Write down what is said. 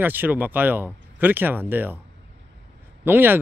치러 막 가요. 그렇게 하면 안 돼요.